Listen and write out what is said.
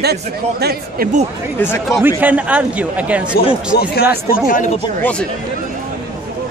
That's a book. It's a copy. We can argue against books. It's just a book. What kind of a book was it?